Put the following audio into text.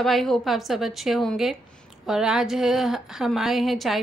I hope आप सब अच्छे होंगे। और आज हम आए हैं चाय।